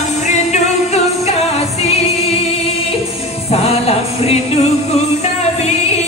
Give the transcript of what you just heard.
Rinduku kasih, salam rinduku Nabi.